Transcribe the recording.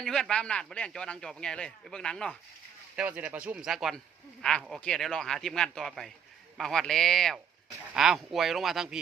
อยู่เฮือนป๋าอำนาจ มื้อแลงจอหนังจอเป็นไงเลย ไปเบิ่งหนังเนาะ แต่ว่าสิได้ประชุมซะก่อน โอเค เดี๋ยวรอหาทีมงานต่อไป มาฮอดแล้ว อ้าว อวยลงมาทางพี้